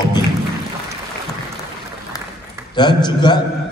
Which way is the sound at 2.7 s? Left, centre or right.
Centre.